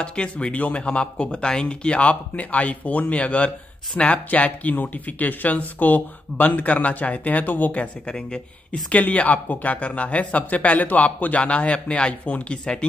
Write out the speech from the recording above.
आज के इस वीडियो में हम आपको बताएंगे कि आप अपने आईफोन में अगर स्नैपचैट की नोटिफिकेशंस को बंद करना चाहते हैं तो वो कैसे करेंगे। इसके लिए आपको क्या करना है, सबसे पहले तो आपको जाना है अपने आईफोन की सेटिंग।